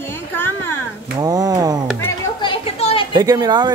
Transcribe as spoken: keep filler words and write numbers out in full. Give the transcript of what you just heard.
Bien, cama. No. Pero es que todo es que mira,